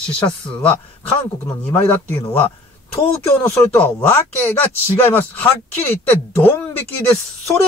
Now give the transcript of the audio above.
死者数は韓国の2倍だっていうのは、東京のそれとはわけが違います。はっきり言ってドン引きです。それ